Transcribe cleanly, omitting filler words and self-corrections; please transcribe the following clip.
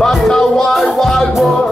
But a wild, wild world.